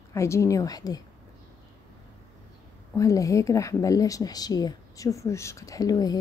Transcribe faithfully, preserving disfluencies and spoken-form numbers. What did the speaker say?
عجينة وحدة. وهلا هيك راح نبلش نحشيها. شوفوا شقد حلوة هيك.